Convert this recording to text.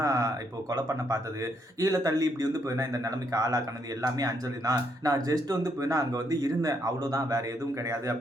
இப்போ கொலை பண்ண பார்த்தது, கீழ தள்ளி இப்படி வந்து பார்த்தீங்கன்னா இந்த நிலைமைக்கு ஆளாக்குனது எல்லாமே அஞ்சலி தான். நான் ஜஸ்ட் வந்து பார்த்தீங்கன்னா அங்க வந்து இருந்தேன். அவ்வளோதான், வேற எதுவும் கிடையாது.